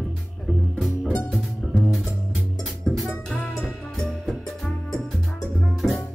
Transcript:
(no speech)